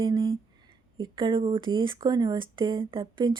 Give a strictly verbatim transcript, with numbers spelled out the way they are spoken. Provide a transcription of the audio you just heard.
ఇక్కడకు తీసుకొని వస్తే తప్పించు.